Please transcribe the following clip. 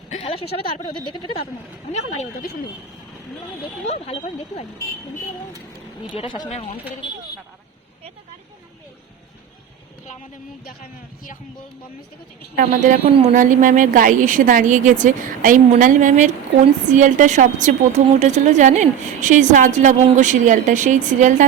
খেলা শেষ হবে, তারপরে ওদের দেখে টেকে তারপর আমি এখন বাড়ি যাবো, যত সুন্দর আমি দেখবো, ভালো করে দেখতে পারি। ভিডিওটা সবসময় অন করে রেখেছি বাবা। এ তো গাড়িতে নামবে। আমাদের মুখ দেখায় না, কিরকম বদমাশ দেখেছি। আমাদের এখন মোনালি ম্যামের গাড়ি এসে দাঁড়িয়ে গেছে। এই মোনালি ম্যামের কোন সিরিয়ালটা সবচেয়ে প্রথম উঠেছিল জানেন? সেই সাজ লবঙ্গ সিরিয়ালটা। সেই সিরিয়ালটা।